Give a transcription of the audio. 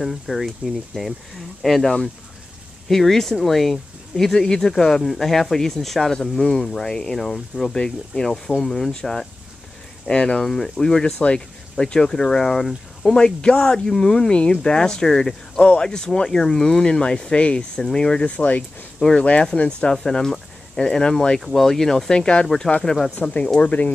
Very unique name. And he recently, he took a halfway decent shot of the moon, right? You know, real big, you know, full moon shot. And we were just like joking around. Oh my God, you moon me, you bastard. Oh, I just want your moon in my face. And we were just like, we were laughing and stuff. And I'm like, well, you know, thank God we're talking about something orbiting.